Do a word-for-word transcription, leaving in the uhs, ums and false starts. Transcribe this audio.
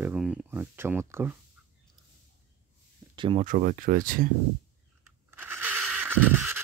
এবং অনেক চমৎকার একটি মোটর বাইক রয়েছে।